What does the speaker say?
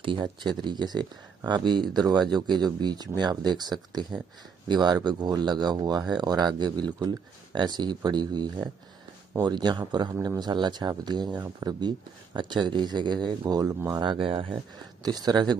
है अच्छे तरीके से। अभी दरवाज़ों के जो बीच में आप देख सकते हैं दीवार पे घोल लगा हुआ है और आगे बिल्कुल ऐसी ही पड़ी हुई है। और यहाँ पर हमने मसाला छाप दिया, यहाँ पर भी अच्छे तरीके से घोल मारा गया है। तो इस तरह से।